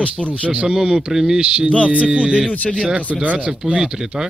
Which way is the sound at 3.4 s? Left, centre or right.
Right.